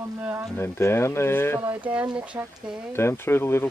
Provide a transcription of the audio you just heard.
And then down there. Follow down the track there. Down through the little